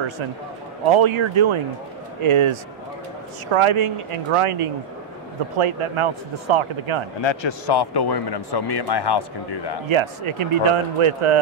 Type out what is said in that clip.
Person, all you're doing is scribing and grinding the plate that mounts to the stock of the gun. And that's just soft aluminum, so me at my house can do that. Yes, it can be done with